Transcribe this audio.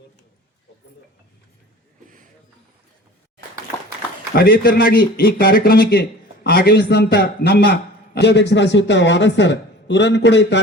ಅದೇ ತರನಾಗಿ ಈ ಕಾರ್ಯಕ್ರಮಕ್ಕೆ ಆಗಮಿಸಿದಂತ ನಮ್ಮ ಅಧ್ಯಕ್ಷರ ಶ್ರೀಯುತ ವಾದ ಸರ್ ಇವರನ್ನು ಕೂಡ ಈ.